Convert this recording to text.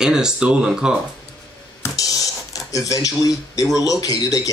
In a stolen car. Eventually, they were located again.